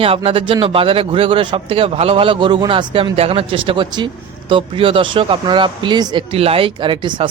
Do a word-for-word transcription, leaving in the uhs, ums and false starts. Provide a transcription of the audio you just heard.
আপনাদের জন্য বাজারে ঘুরে ঘুরে সব থেকে ভালো ভালো গরুগুলো আজকে আমি দেখানোর চেষ্টা করছি। তো প্রিয় দর্শক, আপনারা প্লিজ একটি লাইক আর একটি।